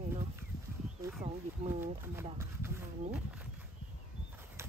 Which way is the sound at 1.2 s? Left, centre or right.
Centre.